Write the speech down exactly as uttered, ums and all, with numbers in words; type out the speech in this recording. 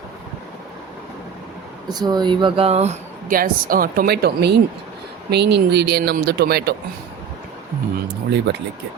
So ಇವಾಗ gas, tomato main main ingredient ನಮ್ಮದು tomato. ಹ್ಮ್, ಹುಳಿ ಬರಲಿಕ್ಕೆ.